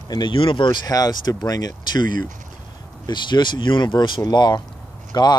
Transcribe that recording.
And the universe has to bring it to you. It's just universal law. God.